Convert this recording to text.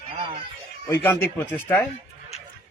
ঐকান্তিক প্রচেষ্টায়।